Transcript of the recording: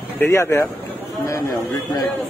Daily आते हैं आप? नहीं, हम वीक में एक।